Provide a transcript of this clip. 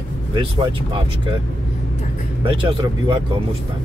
Wysłać paczkę. Tak. Becia zrobiła komuś paczkę.